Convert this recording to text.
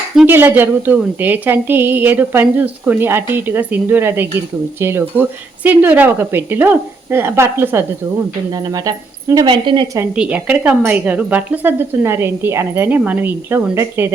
ఇంకెలా జరుగుతూ ఉంటే చంటి ఏదో పని చూసుకుని అటు ఇటుగా సింధూర దగ్గరికి వచ్చేలోపు సింధూర ఒక పెట్టెలో బట్టలు సర్దుతూ ఉంటుందన్నమాట. ఇంకా వెంటనే చంటి, ఎక్కడికి అమ్మాయి గారు బట్టలు సర్దుతున్నారేంటి అనగానే, మనం ఇంట్లో ఉండట్లేదు.